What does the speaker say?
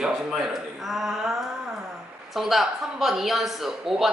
신만이라는 얘기. 아. 정답 3번 이현수, 5번.